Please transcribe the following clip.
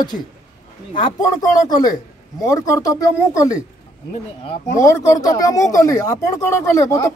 ଅଛି। ଆପଣ କ'ଣ କଲେ? ମୋର କର୍ତ୍ତବ୍ୟ ମୁଁ କଲି, ମୋର କର୍ତ୍ତବ୍ୟ ମୁଁ କଲି, ଆପଣ କ'ଣ କଲେ ମତେ?